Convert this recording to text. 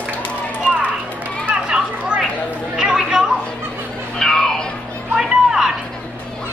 Wow, that sounds great. Can we go? No. Why not?